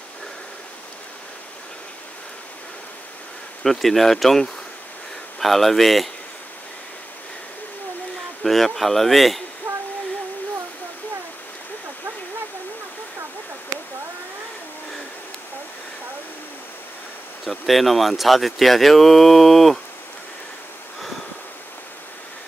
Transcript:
Lúc thì nó trong phá là về rồi phá là về. Cho tên nó mà xa thì tiền theo.